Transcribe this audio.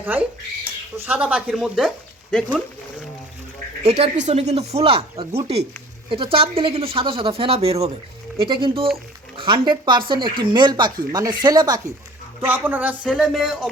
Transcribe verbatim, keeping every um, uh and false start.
দেখাই। তো সাদা পাখির মধ্যে দেখুন, এটার পিছনে কিন্তু ফুলা গুটি, এটা চাপ দিলে কিন্তু সাদা সাদা ফেনা বের হবে। এটা কিন্তু হান্ড্রেড পারসেন্ট একটি মেল পাখি, মানে ছেলে পাখি। তো আপনারা ছেলে মেয়ে।